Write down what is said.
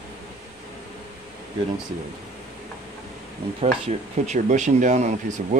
Good and sealed. And put your bushing down on a piece of wood.